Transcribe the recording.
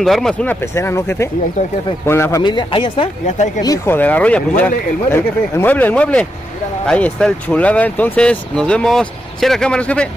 Armas una pecera, ¿no, jefe? Sí, ahí está el jefe. Con la familia. Ahí ya está. Ya está el jefe. Hijo de la roya, pues ya. El mueble, jefe. El mueble, el mueble. Ahí está el chulada. Entonces, nos vemos. Cierra cámaras, jefe.